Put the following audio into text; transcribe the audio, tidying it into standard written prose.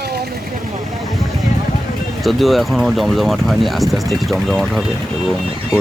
যদিও এখনও জমজমাট হয়নি, আস্তে আস্তে একটু জমজমাট হবে এবং।